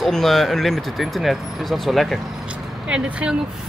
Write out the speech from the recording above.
Unlimited internet, dus dat is wel lekker. Ja, en dit ging ook nog.